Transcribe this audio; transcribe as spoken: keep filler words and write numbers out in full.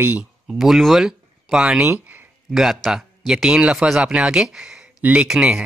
बुलबुल पानी गाता। ये तीन लफ्ज़ आपने आगे लिखने हैं।